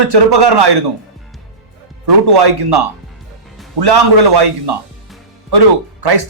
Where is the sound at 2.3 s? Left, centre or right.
Right.